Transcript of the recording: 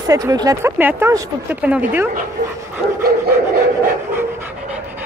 Tu veux que je l'attrape? Mais attends, je faut que je te prenne en vidéo.